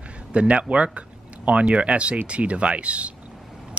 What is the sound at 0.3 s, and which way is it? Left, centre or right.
Speech, right.